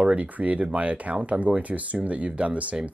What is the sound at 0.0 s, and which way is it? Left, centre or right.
Speech, right.